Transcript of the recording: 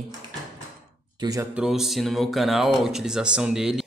Que eu já trouxe no meu canal a utilização dele.